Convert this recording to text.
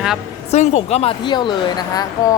ครับ ซึ่งผมก็มาเที่ยวเลยนะฮะก็